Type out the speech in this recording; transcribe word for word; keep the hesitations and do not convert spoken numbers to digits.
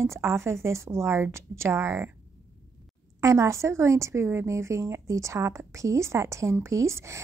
Off of this large jar. I'm also going to be removing the top piece, that tin piece,